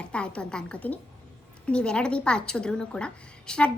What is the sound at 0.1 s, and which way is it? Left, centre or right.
A woman's voice, centre.